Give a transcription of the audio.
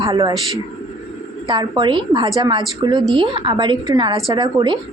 ভালো আসে। তারপরেই ভাজা মাছগুলো দিয়ে আবার একটু নাড়াচাড়া করে।